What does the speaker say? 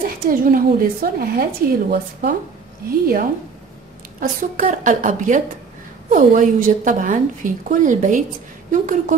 تحتاجونه لصنع هذه الوصفة هي السكر الأبيض، وهو يوجد طبعا في كل بيت. يمكنكم.